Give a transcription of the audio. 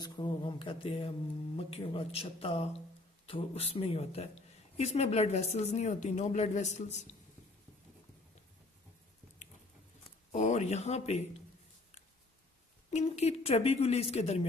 इसको हम कहते हैं मक्खियों का छत्ता, तो उसमें ही होता है। इसमें ब्लड वेसल्स नहीं होती, no blood vessels. और यहाँ पे इनकी ट्रेबिकुलीज के दरमियान।